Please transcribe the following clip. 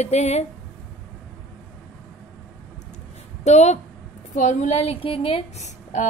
लेते हैं। तो फॉर्मूला लिखेंगे।